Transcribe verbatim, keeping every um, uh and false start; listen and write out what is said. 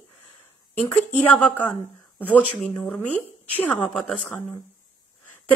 Ինքը իրավական ոչ մի նորմի չի համապատասխանում։